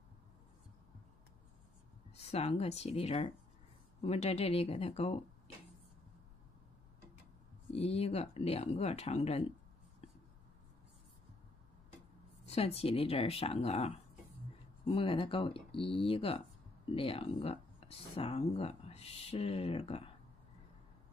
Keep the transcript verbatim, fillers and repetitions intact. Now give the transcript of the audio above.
三个起立针儿，我们在这里给它勾一个、两个长针，算起立针儿三个啊。我们给它勾一个、两个、三个、四个。